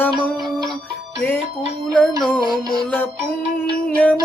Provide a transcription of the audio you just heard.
ఏ పూల నోముల పుణ్యమో.